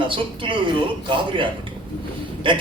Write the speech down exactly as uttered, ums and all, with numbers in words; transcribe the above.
ಸುತ್ತಲೂ ಇರೋರು ಗಾಬರಿ ಆಗ್ಬಿಟ್ರು. ಯಾಕೆ?